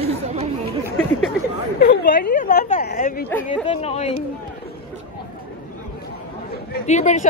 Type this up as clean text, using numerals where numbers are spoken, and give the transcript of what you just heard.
Why do you laugh at everything? It's annoying. Do your British.